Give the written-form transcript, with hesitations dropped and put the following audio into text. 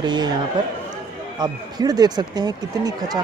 रही है। यहाँ पर आप भीड़ देख सकते हैं कितनी खचा।